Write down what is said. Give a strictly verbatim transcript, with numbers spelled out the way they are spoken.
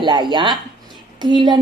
Malaya, kailan.